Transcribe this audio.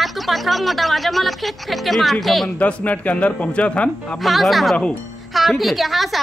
रात को पथरा मोर दरवाजा मन ला फेंक फेंक के मारथे। ठीक, हमन 10 मिनट के अंदर पहुंचत हन, आप मन घर में रहू। हाँ, ठीक है, हाँ साहब।